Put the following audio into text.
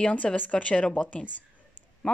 W eskorcie robotnic.